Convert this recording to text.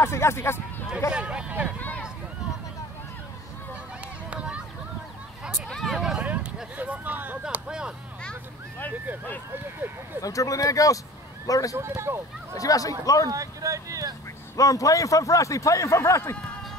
Ashley, Ashley, Ashley. Okay. Well done, play on. You're good. Hey, you're good, you're good. No dribbling there, girls. Lauren, that's you, Ashley. Lauren. Lauren, play in front for Ashley. Play in front for Ashley.